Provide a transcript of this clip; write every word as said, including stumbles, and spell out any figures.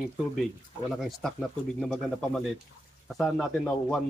Tubig, wala kang stock na tubig na maganda pamalit. Asahan natin na one.